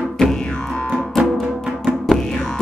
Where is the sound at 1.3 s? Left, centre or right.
Centre.